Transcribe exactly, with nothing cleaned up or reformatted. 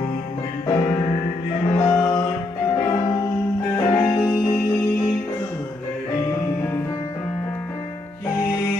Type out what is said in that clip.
தூண்டில் முள்ளில் மாட்டிக்கொண்ட மீன் நானடி.